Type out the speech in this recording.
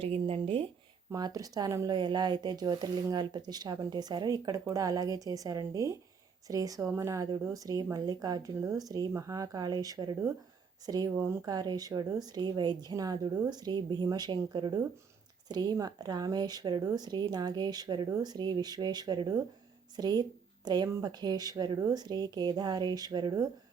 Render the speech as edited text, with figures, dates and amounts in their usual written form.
జరిగిందండి. మాతృస్థానంలో ఎలా అయితే జ్యోతిర్లింగాలు ప్రతిష్టాపన చేశారో ఇక్కడ కూడా అలాగే చేశారండి. శ్రీ సోమనాథుడు, శ్రీ మల్లికార్జునుడు, శ్రీ మహాకాళేశ్వరుడు, శ్రీ ఓంకారేశ్వరుడు, శ్రీ వైద్యనాథుడు, శ్రీ భీమశంకరుడు, శ్రీ రామేశ్వరుడు, శ్రీ నాగేశ్వరుడు, శ్రీ విశ్వేశ్వరుడు, శ్రీ త్రయంబకేశ్వరుడు, శ్రీ కేదారేశ్వరుడు.